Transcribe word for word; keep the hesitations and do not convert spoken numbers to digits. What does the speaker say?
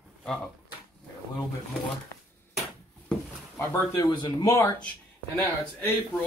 Uh-oh, a little bit more. My birthday was in March, and now it's April.